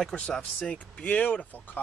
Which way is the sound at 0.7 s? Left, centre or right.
Left.